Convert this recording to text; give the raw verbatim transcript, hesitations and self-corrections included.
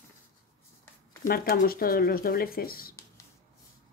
Marcamos todos los dobleces.